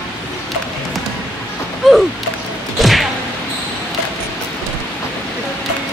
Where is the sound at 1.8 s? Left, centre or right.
Centre.